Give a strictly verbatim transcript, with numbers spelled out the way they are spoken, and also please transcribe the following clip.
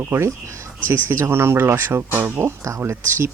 করি। সিক্সকে যখন আমরা লসাগু করব, তাহলে থ্রি।